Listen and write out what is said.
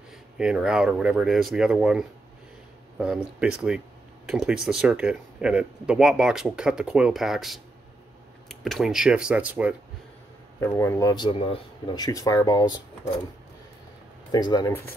in or out or whatever it is. The other one basically completes the circuit, and the WattBox will cut the coil packs between shifts. That's what everyone loves on the, you know, shoots fireballs, things of that name.